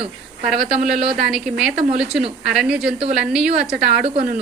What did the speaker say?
పర్వతములలో దానికి మేత మొలుచును, అరణ్య జంతువులన్నీయు అచ్చట ఆడుకొనును.